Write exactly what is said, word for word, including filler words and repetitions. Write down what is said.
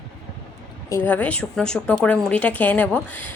এইভাবে শুকনো শুকনো করে মুড়িটা খেয়ে নেব।